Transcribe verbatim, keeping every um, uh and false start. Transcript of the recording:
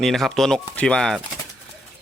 นี่นะครับ ตัวนกที่ว่า